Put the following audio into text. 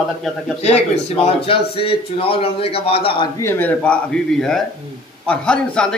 वादा किया था कि एक सीमांचल से चुनाव लड़ने का वादा आज भी है मेरे पास, अभी भी है। और हर इंसान।